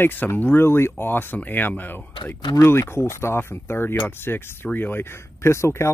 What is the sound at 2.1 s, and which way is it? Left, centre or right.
Speech, left.